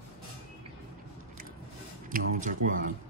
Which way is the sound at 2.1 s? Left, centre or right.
Right.